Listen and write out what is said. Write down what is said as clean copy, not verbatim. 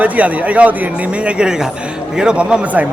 ပဲကြည့်ရသေးတယ်အဲ့ကားကိုတည်နေမင်းရိုက်ခဲ့တဲ့ကတကယ်တော့ဘာမှမဆိုင်။